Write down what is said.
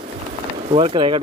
Work रहेगा।